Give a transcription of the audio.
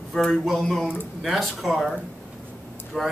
Very well-known NASCAR driver.